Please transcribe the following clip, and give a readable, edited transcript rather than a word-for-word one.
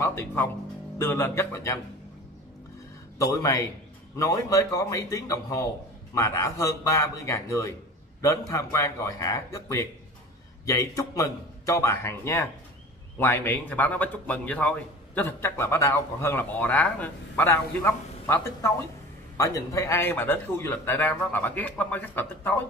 Báo Tiền Phong đưa lên rất là nhanh. Tụi mày nói mới có mấy tiếng đồng hồ mà đã hơn 30.000 người đến tham quan rồi hả, rất Việt. Vậy chúc mừng cho bà Hằng nha. Ngoài miệng thì bà nói bà chúc mừng vậy thôi, chứ thực chất là bà đau còn hơn là bò đá nữa. Bà đau dữ lắm, bà tức tối. Bà nhìn thấy ai mà đến khu du lịch Đại Nam đó là bà ghét lắm, bà rất là tức tối.